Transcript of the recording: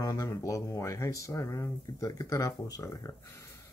On them and blow them away. Hey, sorry, man. Get that Ampharos out of here.